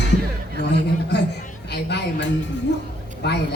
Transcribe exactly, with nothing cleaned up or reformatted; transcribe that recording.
น้อยไหมไอ้ใบมัน ใบ.